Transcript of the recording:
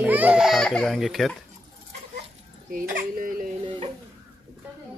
के बाद खा के जाएंगे खेत।